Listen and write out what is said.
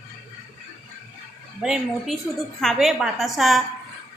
বলে মতি শুধু খাবে বাতাসা।